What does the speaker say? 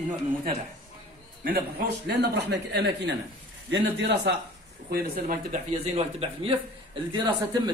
نوع من المتابعة، ما نبرحوش، لا نبرح اماكننا، لأن الدراسة خويا مثلا ما يتبع فيا زين ولا يتبع في الملف، الدراسة تمت.